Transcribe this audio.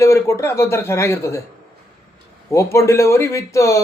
Delivery ಕೊಟ್ಟರೆ ಅದೊಂಥರ ಚೆನ್ನಾಗಿರ್ತದೆ. Open delivery with.